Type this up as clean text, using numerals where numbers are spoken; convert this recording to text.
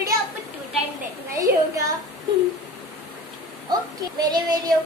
आपको 2 टाइम देखना ही होगा। ओके, मेरे वीडियो।